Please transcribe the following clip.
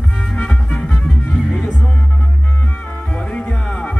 Ellos son Cuadrilla.